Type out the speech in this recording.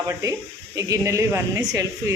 కాబట్టి ఈ గిన్నెలు ఇవన్నీ సెల్ఫ్.